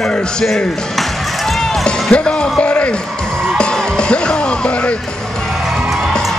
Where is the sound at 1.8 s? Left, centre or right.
Centre.